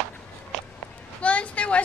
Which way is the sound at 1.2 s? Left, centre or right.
Left.